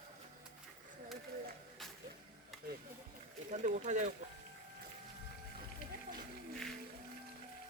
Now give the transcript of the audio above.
এখান থেকে ওঠা যায়।